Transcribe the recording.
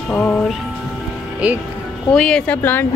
और एक कोई ऐसा प्लांट।